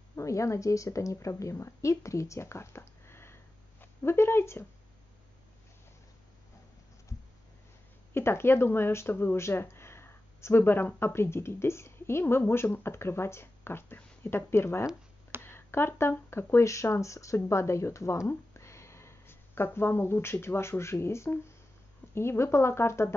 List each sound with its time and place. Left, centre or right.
0.1 s speech: left
8.1 s speech: left